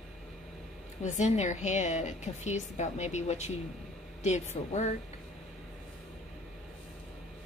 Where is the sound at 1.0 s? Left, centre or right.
Left.